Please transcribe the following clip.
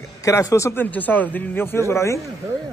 Can I feel something just how the needle feels without ink? Yeah, hell yeah.